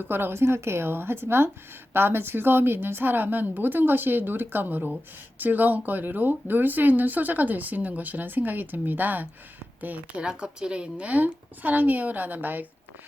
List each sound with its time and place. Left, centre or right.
0.0 s speech: right
10.2 s speech: centre; by 12.6 s right